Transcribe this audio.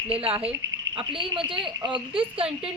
आहे. आपली म्हणजे अगदीच कंटिन्यू.